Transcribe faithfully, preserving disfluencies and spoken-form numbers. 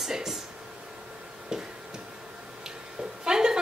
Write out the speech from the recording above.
Six. Find the